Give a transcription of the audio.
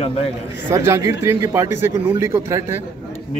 Sir, Jahangir तरीन की party से कोई नून लीग को थ्रेट है?